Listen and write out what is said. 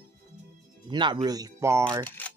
Not really far.